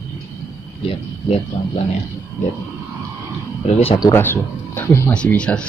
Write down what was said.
Lihat, lihat pelan-pelan ya, lihat. Padahal dia satu ras loh, tapi masih bisa.